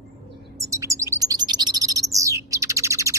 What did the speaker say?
(no speech)